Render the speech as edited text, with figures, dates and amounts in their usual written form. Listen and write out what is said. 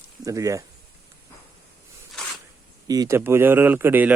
ഇതില്ലേ, ഈ ചപ്പുചവറുകൾക്കിടയിൽ.